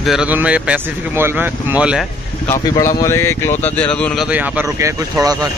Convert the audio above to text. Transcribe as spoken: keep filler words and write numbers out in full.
देहरादून में ये Pacific mall में मॉल है, काफ़ी बड़ा मॉल है ये, इकलौता देहरादून का। तो यहाँ पर रुके हैं कुछ थोड़ा सा।